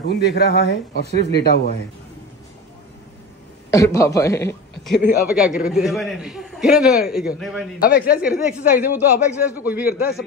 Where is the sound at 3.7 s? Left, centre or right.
Centre.